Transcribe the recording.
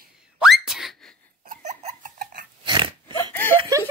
What?